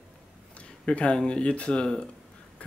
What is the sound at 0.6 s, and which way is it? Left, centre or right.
Speech, centre.